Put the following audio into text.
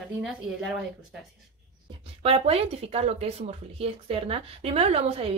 Sardinas y de larvas de crustáceos. Para poder identificar lo que es su morfología externa, primero lo vamos a dividir.